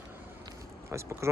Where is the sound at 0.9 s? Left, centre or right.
Centre.